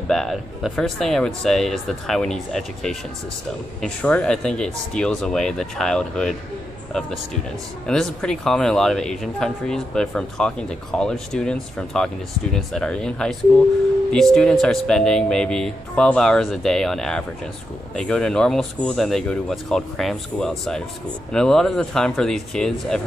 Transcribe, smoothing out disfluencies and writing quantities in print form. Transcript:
Bad. The first thing I would say is the Taiwanese education system. In short, I think it steals away the childhood of the students. And this is pretty common in a lot of Asian countries, but from talking to college students, from talking to students that are in high school, these students are spending maybe 12 hours a day on average in school. They go to normal school, then they go to what's called cram school outside of school. And a lot of the time for these kids, I've